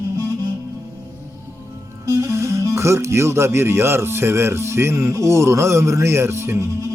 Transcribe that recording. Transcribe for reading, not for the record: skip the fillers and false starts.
40 yılda bir yar seversin, uğruna ömrünü yersin.